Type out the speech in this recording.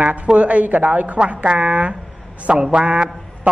ធ្វើអីក៏ដោយខ្វះការសង្វាត។